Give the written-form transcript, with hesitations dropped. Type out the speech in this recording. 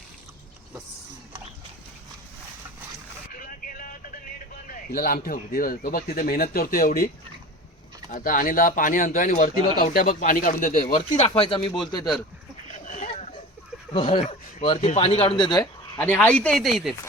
बस, तिला लांब ठेव. तो बघ, तिथे मेहनत करतोय एवढी. आता अनिला पाणी आणतोय आणि वरती बघ, कवट्या बघ, पाणी काढून देतोय. वरती दाखवायचा मी बोलतोय तर वरती पाणी काढून देतोय. आणि हा इथे इथे इथे.